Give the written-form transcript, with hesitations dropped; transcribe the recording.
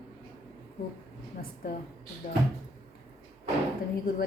खूप मस्त एकदम. तर मी गुरुवारी.